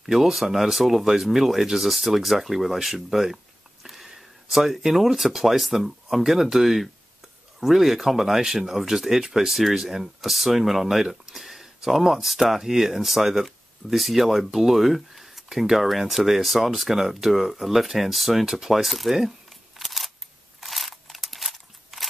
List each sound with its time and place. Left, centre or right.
0.0 s speech: centre
9.5 s speech: centre
18.4 s speech: centre
18.7 s speech: centre
19.8 s single-lens reflex camera: centre
20.6 s a sound: centre